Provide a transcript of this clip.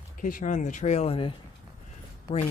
In case you're on the trail and it rains.